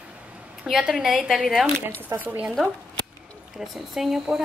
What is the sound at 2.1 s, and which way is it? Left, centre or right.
Speech, right.